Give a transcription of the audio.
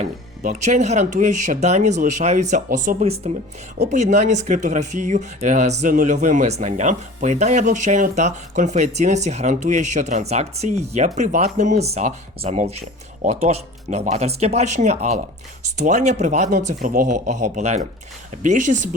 Блокчейн гарантує, що дані залишаються особистими. У поєднанні з криптографією з нульовим знанням, поєднання блокчейну та конфіденційності гарантує, що транзакції є приватними за замовченням. Отож, новаторське бачення Ала: створення приватного цифрового гобелену. Більшість